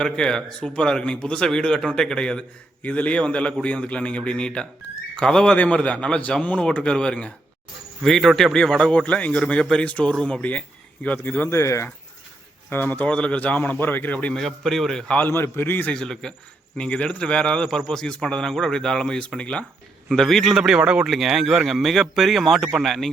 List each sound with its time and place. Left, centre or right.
0.0 s speech: centre
8.0 s speech: centre; by 11.4 s left
11.4 s speech: left
12.7 s speech: left
14.4 s speech: centre
15.2 s speech: left
15.9 s speech: centre
20.1 s speech: centre
21.1 s speech: centre